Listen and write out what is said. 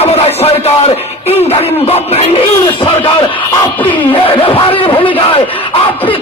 তত্ত্বাবধায়ক সরকার, interim government, unit সরকার, আপনি রেফারির ভূমিকায় আপনি।